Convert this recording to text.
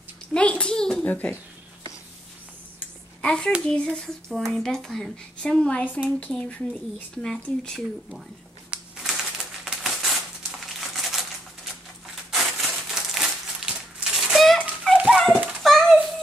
19. Okay. After Jesus was born in Bethlehem, some wise men came from the east. Matthew 2:1. I got